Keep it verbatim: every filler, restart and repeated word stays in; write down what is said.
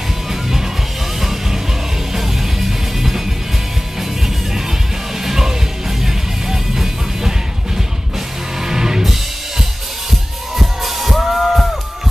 (no speech)